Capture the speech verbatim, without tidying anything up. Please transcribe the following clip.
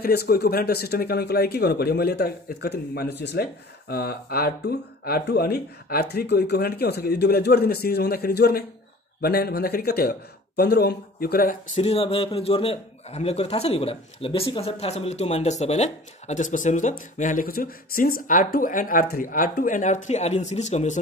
यसको equivalent resistor निकाल्नको लागि के गर्नु पर्यो? मैले यता कति मान्नु छु यसलाई, are two are two अनि आर थ्रीको इक्विभ्यालेन्ट के आउँछ? यो दुवैलाई जोडिदिने, सिरिजमा हुँदाखेरि जोड्ने भन्ने भन्दाखेरि कति आयो? पन्ध्र ओम। यो कुरा सिरिजमा भए पनि जोड्ने हामीलाई कुरा थाहा छ नि, यो कुरा ल बेसिक कन्सेप्ट थाहा छ, मैले त्यो मानिरहेको छु तपाईँलाई। अनि त्यसपछि हेर्नु त, म यहाँ लेखेको छु, since R two and R three R two and R three are in series combination.